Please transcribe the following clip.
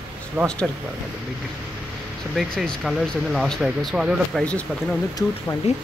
லாஸ்ட்டாக இருக்குது பாருங்கள், அது big. So big size colours வந்து லாஸ்ட்டாக இருக்குது. ஸோ அதோட ப்ரைஸஸ் பார்த்தீங்கன்னா வந்து 220.